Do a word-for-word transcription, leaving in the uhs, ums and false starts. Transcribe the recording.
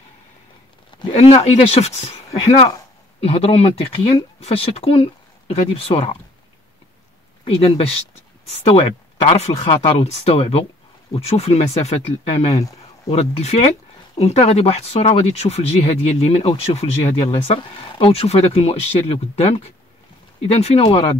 لأن الا شفت، إحنا نهضروا منطقيا، فاش تكون غادي بسرعة، إذا باش تستوعب، تعرف الخطر وتستوعبه وتشوف المسافة الأمان ورد الفعل، وانت غادي بواحد السرعة وغادي تشوف الجهة ديال اليمين أو تشوف الجهة ديال اليسار أو تشوف هذاك المؤشر اللي قدامك. إذا فين هو رد؟